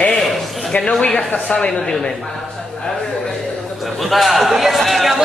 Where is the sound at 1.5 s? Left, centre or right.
Left.